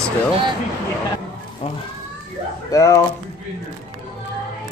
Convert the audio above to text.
Still? Oh. Belle.